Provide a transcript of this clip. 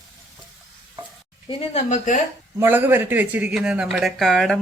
ഇനി നമുക്ക് മുളക് പുരട്ടി വെച്ചിരിക്കുന്ന നമ്മുടെ കാട.